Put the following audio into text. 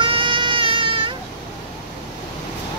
(no speech)